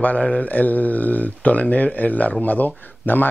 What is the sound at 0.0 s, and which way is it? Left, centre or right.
Speech, left.